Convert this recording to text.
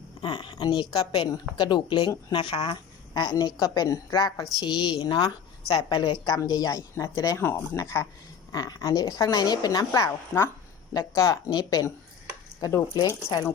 อันนี้ก็เป็นกระดูกเล้งนะคะอันนี้ก็เป็นรากผักชีเนาะใส่ไปเลยกำใหญ่ๆนะจะได้หอมนะคะ อันนี้ข้างในนี้เป็นน้ำเปล่าเนาะแล้วก็นี้เป็น กระดูกเล้งใส่ลง